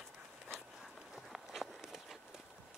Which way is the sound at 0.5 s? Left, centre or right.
Centre.